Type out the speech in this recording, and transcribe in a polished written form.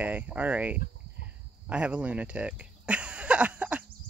Okay, all right. I have a lunatic.